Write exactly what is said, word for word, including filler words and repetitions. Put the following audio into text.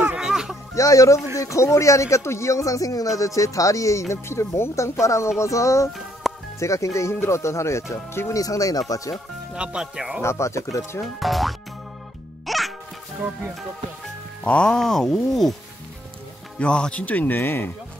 야, 여러분들 거머리 하니까 또 이 영상 생각나죠? 제 다리에 있는 피를 몽땅 빨아먹어서 제가 굉장히 힘들었던 하루였죠. 기분이 상당히 나빴죠? 나빴죠? 나빴죠, 그렇죠? Scorpion, scorpion. 아, 오. 야, 진짜 있네.